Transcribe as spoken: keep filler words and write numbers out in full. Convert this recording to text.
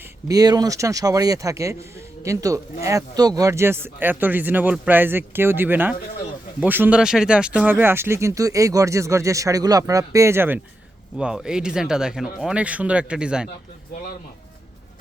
বিয়ের অনুষ্ঠান সবারই থাকে, কিন্তু এত গর্জিয়াস, এত রিজনেবল প্রাইসে কেউ দিবে না। বসুন্ধরা শাড়িতে আসতে হবে, আসলে কিন্তু এই গর্জিয়াস গর্জিয়াস শাড়িগুলো আপনারা পেয়ে যাবেন। ওয়াও, এই ডিজাইনটা দেখেন, অনেক সুন্দর একটা ডিজাইন।